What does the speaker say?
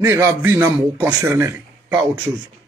Ne xa vie na muxu concerné, pas autre chose.